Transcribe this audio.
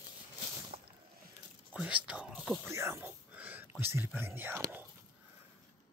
Questo lo copriamo, questi li prendiamo.